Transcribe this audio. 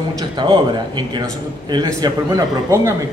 Mucho esta obra, en que nosotros, él decía, pero bueno, propóngame.